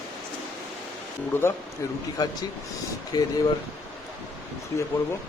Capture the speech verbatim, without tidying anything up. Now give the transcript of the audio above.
পুরোটা রুটি খাচ্ছি, খেয়ে দিয়ে এবার শুয়ে পড়বো।